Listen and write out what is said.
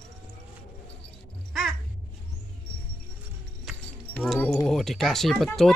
Oh, dikasih pecut.